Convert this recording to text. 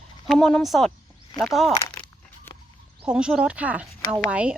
ฮอร์โมนนมสด แล้วก็ ผงชูรสค่ะ เอาไว้